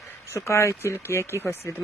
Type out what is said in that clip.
Шукають тільки якихось.